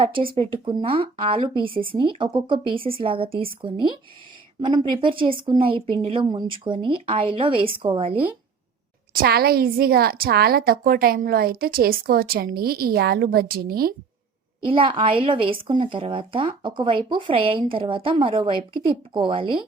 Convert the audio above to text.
Cut చేసి పెట్టుకున్న ఆలు పీసెస్ని ఒక్కొక్క పీసెస్ లాగా తీసుకొని మనం ప్రిపేర్ చేసుకున్న ఈ పిండిలో ముంచుకొని ఆయిల్లో వేసుకోవాలి. చాలా ఈజీగా చాలా తక్కువ టైంలో అయితే చేసుకోవచ్చండి ఈ ఆలు బజ్జీని. ఇలా ఆయిల్లో వేసుకున్న తర్వాత ఒకవైపు ఫ్రై అయిన తర్వాత మరోవైపుకి తిప్పుకోవాలి.